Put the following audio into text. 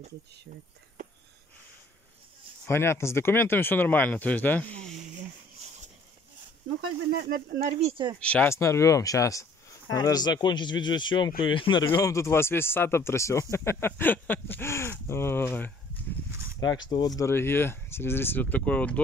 Все это. Понятно, с документами все нормально, то есть, да? Нормально, да. Ну, хоть бы нарвите. Сейчас нарвем, сейчас. Надо же закончить видеосъемку и нарвем тут вас весь сад обтрясем. Так что вот, дорогие телезрители, вот такой вот.